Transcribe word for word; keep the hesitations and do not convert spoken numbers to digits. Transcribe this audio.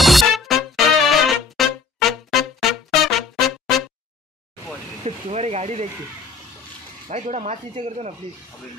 तुम्हारी गाड़ी देखी भाई, थोड़ा मास्क नीचे कर दो ना प्लीज।